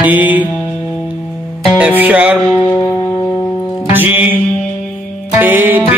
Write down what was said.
E, F sharp, G, A, B.